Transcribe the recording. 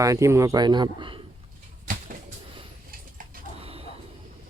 ลายทิ่มเข้าไปนะครับ